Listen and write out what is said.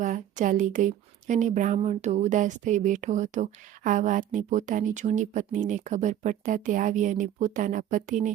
ચાલી ગઈ અને બ્રાહ્મણ તો ઉદાસ થઈ બેઠો હતો. આ વાતની પોતાની જૂની પત્નીને ખબર પડતા તે આવી અને પોતાના પતિને.